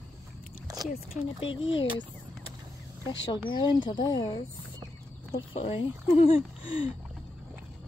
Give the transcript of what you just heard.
She has kind of big ears. Guess she'll grow into those. Hopefully.